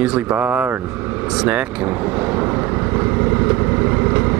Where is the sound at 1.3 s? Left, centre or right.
Centre.